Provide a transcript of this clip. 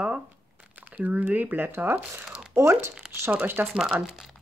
Kleeblätter. Und schaut euch das mal an.